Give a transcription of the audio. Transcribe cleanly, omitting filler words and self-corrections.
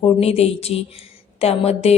फोडणी द्यायची. त्यामध्ये.